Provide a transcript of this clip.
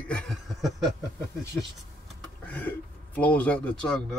It just flows out the tongue.